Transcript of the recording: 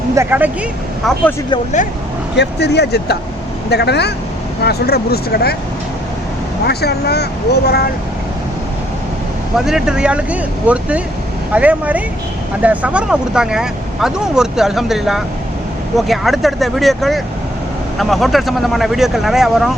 இந்த கடைக்கு ஆப்போசிட்டில் உள்ள கெஃப்டீரியா ஜெத்தா, இந்த கடை தான் நான் சொல்கிற புருஸ்ட் கடை. மாஷா அல்லாஹ் ஓவரால் 18 ரியாலுக்கு ஒர்த்து. அதே மாதிரி அந்த சவர்மா கொடுத்தாங்க, அதுவும் ஒர்த்து அல்ஹம்துலில்லாஹ். ஓகே, அடுத்தடுத்த வீடியோக்கள் நம்ம ஹோட்டல் சம்மந்தமான வீடியோக்கள் நிறையா வரும்.